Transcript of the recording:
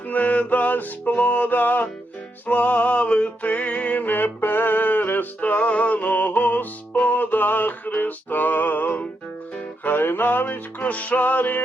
Не дасть плода, славити не перестану Господа Христа. Хай навіть кошарі.